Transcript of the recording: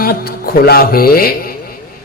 খোলা হয়ে।